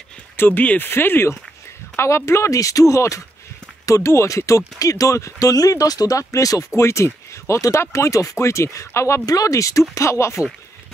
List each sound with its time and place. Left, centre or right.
0.4 s speech: left
2.0 s speech: left
3.9 s speech: left